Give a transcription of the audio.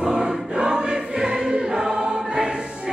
Fjell og.